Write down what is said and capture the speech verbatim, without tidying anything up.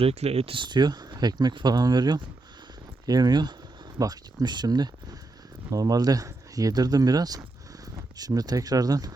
Sürekli et istiyor. Ekmek falan veriyorum. Yemiyor. Bak gitmiş şimdi. Normalde yedirdim biraz. Şimdi tekrardan.